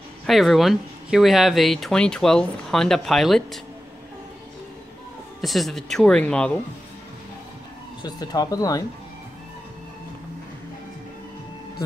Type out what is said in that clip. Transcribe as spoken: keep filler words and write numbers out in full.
Hi everyone, here we have a twenty twelve Honda Pilot. This is the touring model, so it's the top of the line. It's